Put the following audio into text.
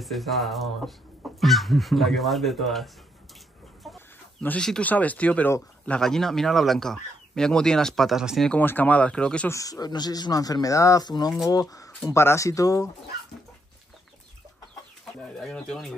Estresada, vamos. La que más de todas. No sé si tú sabes, tío, pero la gallina, mira la blanca. Mira cómo tiene las patas, las tiene como escamadas. Creo que eso es, no sé si es una enfermedad, un hongo, un parásito. La verdad que no tengo ni